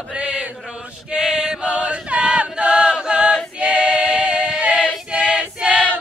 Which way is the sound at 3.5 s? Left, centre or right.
Right.